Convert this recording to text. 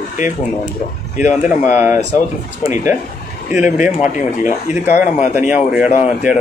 Tape ஒன்று வந்துடும். இதை வந்து நம்ம சவுத்தில் ஃபிக்ஸ் பண்ணிவிட்டு இதில் இப்படியே மாட்டி வச்சுக்கலாம். இதுக்காக நம்ம தனியாக ஒரு இடம் தேட.